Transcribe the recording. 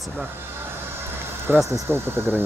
Да. Красный столб — это граница.